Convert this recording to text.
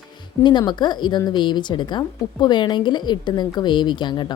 ഇനി നമുക്ക് ഇതൊന്ന് വേവിച്ചെടുക്കാം. ഉപ്പ് വേണമെങ്കിൽ ഇട്ട് നിങ്ങൾക്ക് വേവിക്കാം കേട്ടോ.